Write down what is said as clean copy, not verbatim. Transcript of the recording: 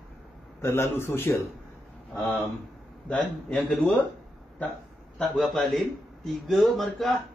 Terlalu sosial. Dan yang kedua, tak berapa alim, 3 markah.